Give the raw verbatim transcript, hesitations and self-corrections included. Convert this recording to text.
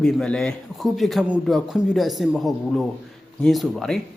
ပေမဲ့လည်းအခုပစ်ခတ်မှုအတွက်ခွင့်ပြုတဲ့အဆင့်မဟုတ်ဘူးလို့ငြင်းဆိုပါတယ်။